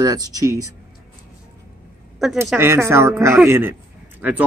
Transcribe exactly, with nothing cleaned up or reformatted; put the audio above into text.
That's cheese. But there's And sauerkraut in there. sauerkraut in it. It's